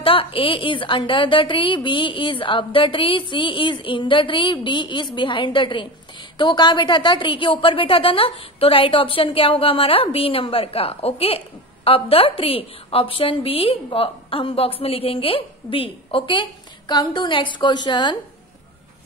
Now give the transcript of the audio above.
था? A is under the tree, B is up the tree, C is in the tree, D is behind the tree. तो वो कहाँ बैठा था? Tree के ऊपर बैठा था ना, तो राइट ऑप्शन क्या होगा हमारा? बी नंबर का। Okay, up the tree, option B हम बॉक्स में लिखेंगे B. Okay, come to next question.